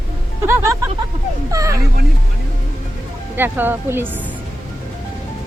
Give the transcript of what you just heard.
দেখো পুলিশ।